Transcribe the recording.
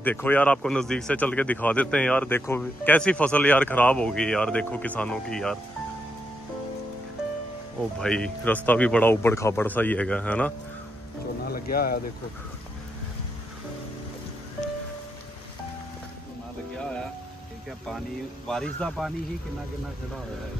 देखो यार, आपको नजदीक से चल के दिखा देते हैं यार। देखो कैसी फसल यार खराब हो गई यार, देखो किसानों की यार। ओ भाई रास्ता भी बड़ा उबड़ खाबड़ सा ही हैगा, है ना। झोना लग्या होया देखो, झोना लग्या होया, ठीक है। पानी बारिश दा पानी ही किन्ना किन्ना खड़ा होया है।